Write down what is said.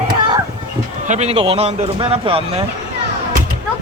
혜빈이가 원하는 대로 맨 앞에 왔네.